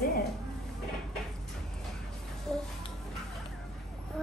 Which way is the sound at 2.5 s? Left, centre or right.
Centre.